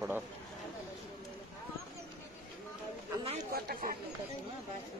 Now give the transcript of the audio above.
అమ్మాయి కొత్త.